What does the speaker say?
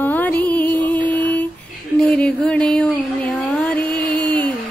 निर्गुणियो न्यारी।